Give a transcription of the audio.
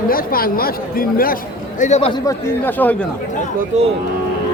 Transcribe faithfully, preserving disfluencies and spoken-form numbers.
মাস, পাঁচ মাস, তিন মাস, এইটা বাসের পাশ তিন মাসও হইবে না। কত?